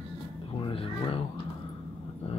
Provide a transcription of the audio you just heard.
The one as well.